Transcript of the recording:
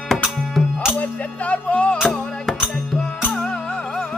அவர் செத்தார் போல கிடக்கும்.